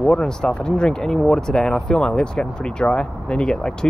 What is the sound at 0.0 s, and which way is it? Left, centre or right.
Speech, centre.